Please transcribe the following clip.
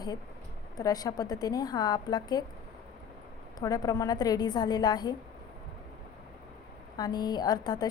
आहेत. तर अशा पद्धतीने हा आपला केक थोड्या प्रमाणात रेडी झालेला आहे आणि अर्थातच.